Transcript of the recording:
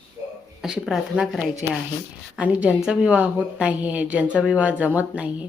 अशी प्रार्थना करायची आहे. आणि ज्यांचा विवाह होत नाही आहे, ज्यांचा विवाह जमत नाही आहे.